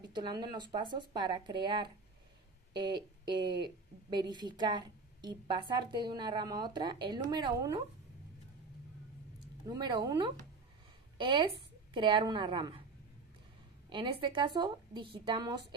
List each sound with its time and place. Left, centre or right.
0.1 s speech: centre
9.7 s a woman's voice: centre
13.8 s a woman's voice: centre